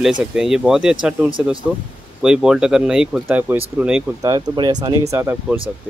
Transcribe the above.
ले सकते हैं। ये बहुत ही अच्छा टूल्स है दोस्तों। कोई बोल्ट अगर नहीं खुलता है, कोई स्क्रू नहीं खुलता है तो बड़े आसानी के साथ आप खोल सकते हैं।